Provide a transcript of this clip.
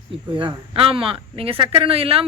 இப்போயா? ஆமா, நீங்க சர்க்கரை நோய் இல்லாம.